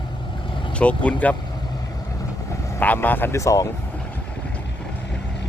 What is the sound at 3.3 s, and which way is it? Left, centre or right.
Speech, left.